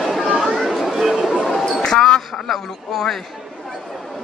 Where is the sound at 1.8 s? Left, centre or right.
Centre.